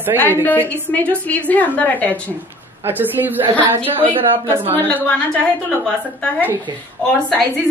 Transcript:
And इसमें जो sleeves हैं अंदर अटैच हैं। अच्छा, स्लीव्स अटैच है, कोई अगर आप कस्टमर लगवाना चाहे तो लगवा सकता है। ठीक है। और साइजेस।